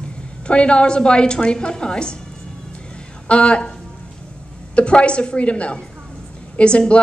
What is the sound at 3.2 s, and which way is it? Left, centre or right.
Speech, left.